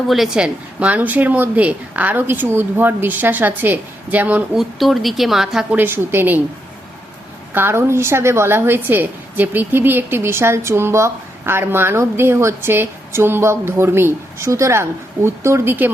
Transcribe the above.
বলেছেন, মানুষের মধ্যে আরও কিছু উদ্ভট বিশ্বাস আছে, যেমন উত্তর দিকে মাথা করে শুতে নেই। কারণ হিসাবে বলা হয়েছে যে পৃথিবী একটি বিশাল চুম্বক আর মানবদেহ হচ্ছে চুম্বক ধর্মী, সুতরাং উত্তর দিকে।